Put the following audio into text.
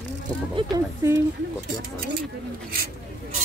You can see.